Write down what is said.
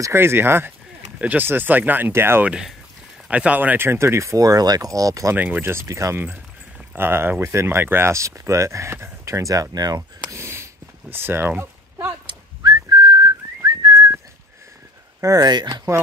It's crazy, huh? It's like not endowed. I thought when I turned 34, like all plumbing would just become within my grasp, but turns out no. So, all right. Well.